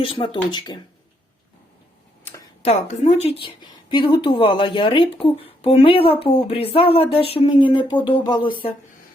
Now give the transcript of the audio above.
Шматочки. Так, значить, підготувала я рибку, помила, пообрізала дещо мені не подобалося.